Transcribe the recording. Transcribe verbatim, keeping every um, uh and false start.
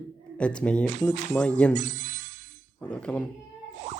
etmeyi unutmayın. Hadi bakalım.